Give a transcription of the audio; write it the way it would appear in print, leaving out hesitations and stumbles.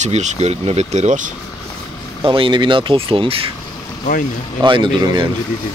Bir nöbetleri var. Ama yine bina tost olmuş. Aynı. Aynı durum yani.